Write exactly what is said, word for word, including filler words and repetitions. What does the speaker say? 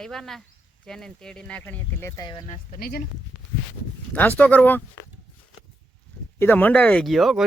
આવ્યા ના જેને તેડી નાખણી હતી, લેતા આવ્યા નાસ્તો નહીં જેને. નાસ્તો કરવો? એ તો મંડાઈ ગયો.